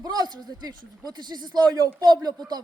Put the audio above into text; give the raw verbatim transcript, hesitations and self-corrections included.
Боровся за твій, щоб збутися славу, я впоблю потом.